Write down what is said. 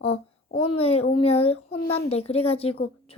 오늘 오면 혼난대. 그래가지고.